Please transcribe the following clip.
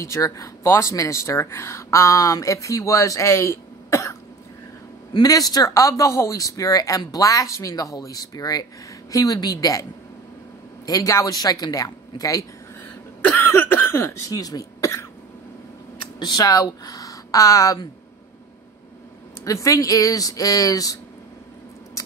Teacher, false minister. If he was a minister of the Holy Spirit and blaspheming the Holy Spirit, he would be dead. And God would strike him down, okay? Excuse me. So, the thing is